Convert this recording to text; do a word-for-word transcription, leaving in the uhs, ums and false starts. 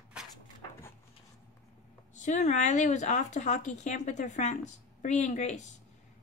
Soon Riley was off to hockey camp with her friends, Bree and Grace.